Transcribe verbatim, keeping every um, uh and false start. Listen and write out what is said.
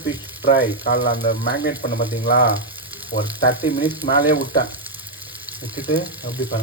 Fish fry காலைல அந்த மேக்னேட் பண்ண பார்த்தீங்களா, ஒரு தேர்ட்டி மினிட்ஸ் மேலேயே விட்டேன். விட்டுட்டு எப்படி பாருங்க.